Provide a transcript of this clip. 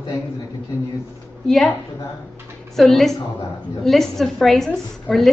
Things and it continues Yeah. after that. So lists of phrases or lists.